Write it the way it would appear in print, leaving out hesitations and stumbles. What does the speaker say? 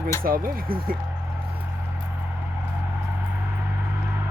Hesabı.